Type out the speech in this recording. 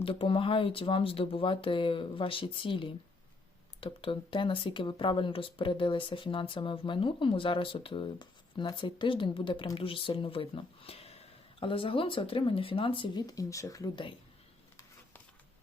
Допомагають вам здобувати ваші цілі. Тобто те, наскільки ви правильно розпорядилися фінансами в минулому, зараз от на цей тиждень буде прям дуже сильно видно. Але загалом це отримання фінансів від інших людей.